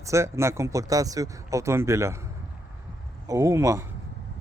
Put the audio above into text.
Це на комплектацію автомобіля. Гума.